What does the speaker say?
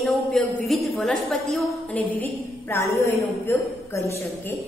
એનો ઉપયોગ વિવિધ વનસ્પતિઓ અને વિવિધ પ્રાણીઓ એનો ઉપયોગ કરી શકે.